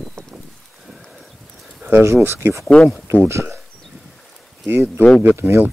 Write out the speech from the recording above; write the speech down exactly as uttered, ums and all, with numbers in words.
Хожу с кивком тут же и долбят мелкие.